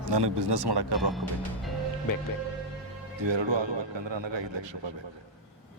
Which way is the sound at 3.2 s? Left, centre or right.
Right.